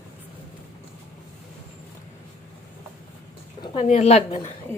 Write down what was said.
পানি আর লাগবে না।